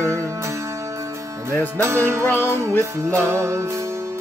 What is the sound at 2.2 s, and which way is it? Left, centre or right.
Music, left.